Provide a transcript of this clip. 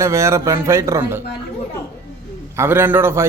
വേറെ പെൺ ഫൈറ്ററുണ്ട്. അവർ രണ്ടുകൂടെ.